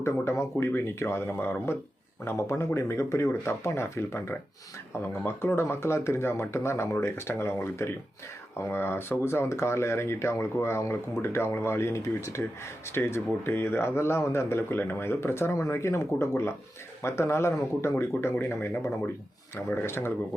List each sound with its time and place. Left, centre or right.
0.0 s speech: left